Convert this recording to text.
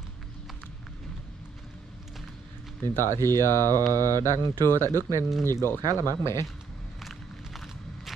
Hiện tại thì đang trưa tại Đức nên nhiệt độ khá là mát mẻ.